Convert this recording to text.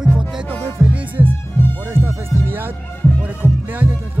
Muy contentos, muy felices por esta festividad, por el cumpleaños de nuestro